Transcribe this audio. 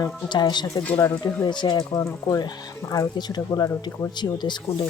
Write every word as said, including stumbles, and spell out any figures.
চায়ের সাথে গোলা রুটি হয়েছে, এখন করে আরও কিছুটা গোলা রুটি করছি ওদের স্কুলে।